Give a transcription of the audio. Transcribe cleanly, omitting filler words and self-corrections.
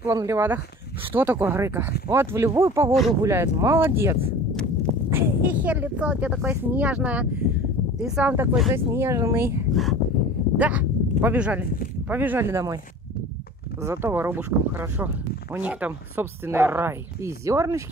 Левадах. Что такое, Грыка? Вот в любую погоду гуляет. Молодец. Лицо у тебя такое снежное. Ты сам такой заснеженный. Да, побежали. Побежали домой. Зато воробушкам хорошо. У них там собственный рай. И зернышки.